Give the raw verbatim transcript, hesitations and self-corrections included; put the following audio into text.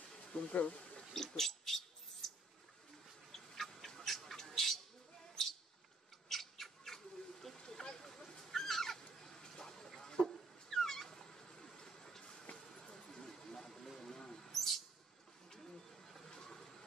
Trung cơ.